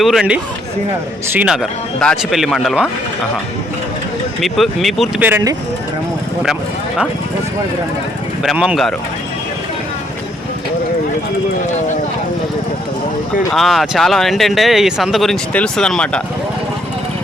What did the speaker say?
ఊరండి? శ్రీనగర్, దాచేపల్లి మండలమా? ఆహా. మీ పూర్తి పేరండి? బ్రహ్మం గారు. చాలా ఏంటంటే ఈ సంత గురించి తెలుస్తుంది అనమాట.